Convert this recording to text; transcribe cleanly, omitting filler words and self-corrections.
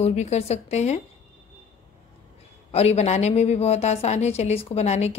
भी कर सकते हैं और ये बनाने में भी बहुत आसान है। चलिए इसको बनाने के